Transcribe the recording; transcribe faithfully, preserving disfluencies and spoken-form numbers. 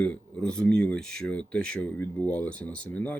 Розуміли, що те, що відбувалося на семінарі,